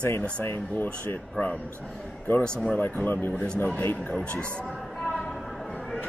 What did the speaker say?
Saying the same bullshit problems. Go to somewhere like Columbia where there's no dating coaches.